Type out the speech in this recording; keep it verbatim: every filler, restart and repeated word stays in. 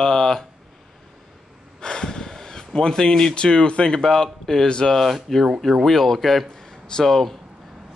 Uh, one thing you need to think about is uh, your, your wheel, okay? So